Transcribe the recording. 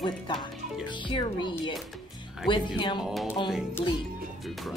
With God. Yeah. Period. With Him only. Through Christ.